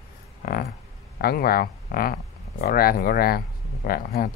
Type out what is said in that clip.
Đó. Ấn vào đó, gõ ra thì gõ ra vào ha.